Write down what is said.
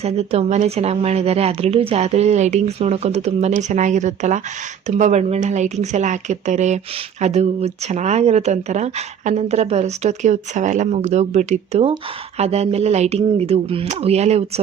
ಅಂತೂ ತುಂಬಾ ಚೆನ್ನಾಗಿ ಮಾಡಿದ್ದಾರೆ. ಅದರಲ್ಲೂ ಜಾತ್ರೆಯಲ್ಲಿ ಲೈಟಿಂಗ್ಸ್ ನೋಡೋಕ್ಕಂತೂ ತುಂಬಾ ಚೆನ್ನಾಗಿರುತ್ತಲ್ಲ. ತುಂಬ ಬಣ್ಣ ಬಣ್ಣ ಲೈಟಿಂಗ್ಸ್ ಎಲ್ಲ ಹಾಕಿರ್ತಾರೆ, ಅದು ಚೆನ್ನಾಗಿರುತ್ತೆ ಒಂಥರ. ಆನಂತರ ಬರೋಷ್ಟೊತ್ತಿಗೆ ಉತ್ಸವ ಎಲ್ಲ ಮುಗ್ದೋಗ್ಬಿಟ್ಟಿತ್ತು. ಅದಾದಮೇಲೆ ಲೈಟಿಂಗ್ ಇದು ಉಯ್ಯಾಲೆ ಉತ್ಸವ.